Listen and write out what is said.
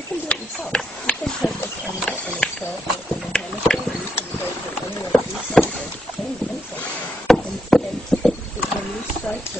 You can do it yourself. You can take this emerald and it's and a hammer, and you can go to any one of these stones or any stone, and when you strike